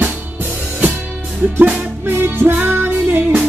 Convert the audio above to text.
You kept me drowning in.